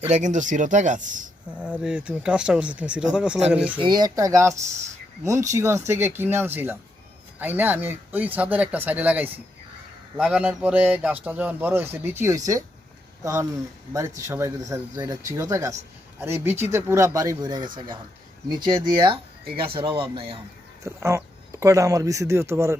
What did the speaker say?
এটা কিন্তু চিরতা গাছ। আরে তুমি কাজটা করছো, তুমি চিরতা গাছ লাগাইছো। আমি এই একটা গাছ মুন্সিগঞ্জ থেকে কিনে আনছিলাম, আইনা আমি ওই ছাদের একটা সাইডে লাগাইছি। লাগানোর পরে গাছটা যখন বড় হয়েছে, বিচি হয়েছে, তখন বাড়িতে সবাই বলতেছে যে এটা চিরতা গাছ। আর এই বিচিতে পুরা বাড়ি ভরে গেছে এখন, নিচে দিয়া এই গাছের অভাব নাই এখন। কয়টা আমার বিচি দিও তো।